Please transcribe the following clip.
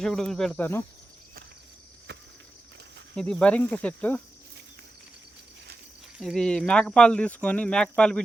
కూడా చూపెడతాను. ఇది బరింక చెట్టు. ఇది మేకపాలు తీసుకొని మేకపాలు.